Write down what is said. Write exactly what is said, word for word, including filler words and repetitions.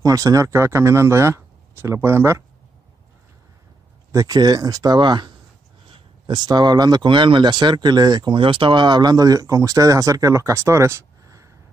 Con el señor que va caminando allá, si lo pueden ver, de que estaba, estaba hablando con él, me le acerco y le, como yo estaba hablando con ustedes acerca de los castores.